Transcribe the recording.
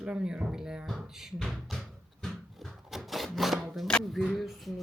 Hatırlamıyorum bile yani. Düşünün. Ne aldığımı görüyorsunuz.